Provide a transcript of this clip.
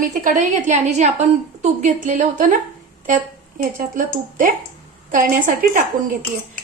मी ती कढई घेतली आणि जे आपण तूप घेतलेलं होतं ना, त्यात ह्याच्यातलं तूप ते तळण्यासाठी टाकून घेतली.